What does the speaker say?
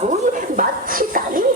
বাজছে তালে।